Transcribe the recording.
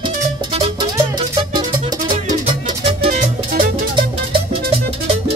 (no speech)